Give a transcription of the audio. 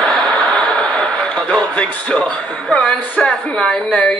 I don't think so. Well, I'm certain I know.